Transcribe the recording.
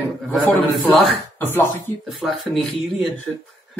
We vormen een vlag. Een vlaggetje. De vlag van Nigerië.